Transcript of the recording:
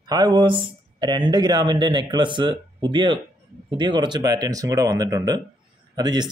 Hi was, 2 ഗ്രാമിന്റെ necklace പുതിയ പുതിയ കുറച്ച് പാറ്റേൺസും കൂടെ വന്നിട്ടുണ്ട്. അത് ജസ്റ്റ്.